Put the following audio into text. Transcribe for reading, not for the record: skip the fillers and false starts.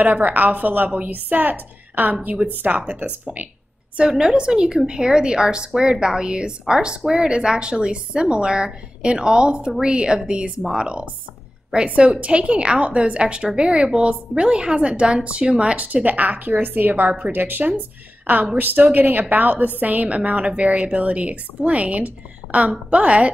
Whatever alpha level you set, you would stop at this point. So notice when you compare the R squared values, R squared is actually similar in all three of these models, right? So taking out those extra variables really hasn't done too much to the accuracy of our predictions. We're still getting about the same amount of variability explained, but